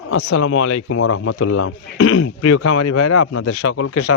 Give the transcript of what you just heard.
আসসালামু আলাইকুম রহমতুল্লাহ। প্রিয় খামারি ভাইরা, আপনাদের সকলকে।